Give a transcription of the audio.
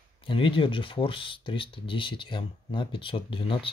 Nvidia GeForce 310M на 512.